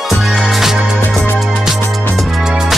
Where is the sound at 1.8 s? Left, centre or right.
Left.